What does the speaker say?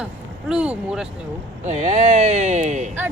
પેલું મોરસ ને એવું. એ.